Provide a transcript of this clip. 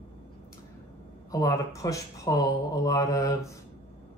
A lot of push-pull, a lot of